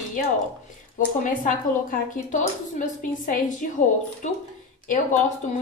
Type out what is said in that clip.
Ó, vou começar a colocar aqui todos os meus pincéis de rosto. Eu gosto muito.